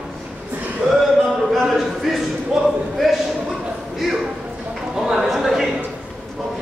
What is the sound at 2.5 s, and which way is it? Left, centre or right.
Speech, centre.